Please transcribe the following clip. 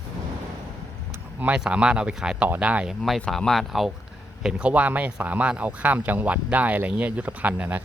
ไม่สามารถเอาไปขายต่อได้ ไม่สามารถเอาเห็นเขาว่าไม่สามารถเอาข้ามจังหวัดได้อะไรเงี้ยยุทธภัณฑ์นะ